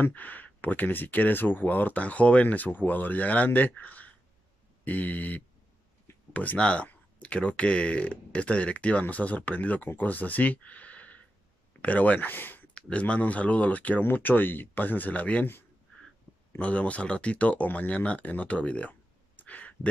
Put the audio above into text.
Porque ni siquiera es un jugador tan joven, es un jugador ya grande. Y pues nada, creo que esta directiva nos ha sorprendido con cosas así. Pero bueno, les mando un saludo, los quiero mucho y pásensela bien. Nos vemos al ratito o mañana en otro video.